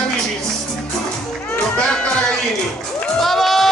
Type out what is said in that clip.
Amicis, Roberta Ragaglini.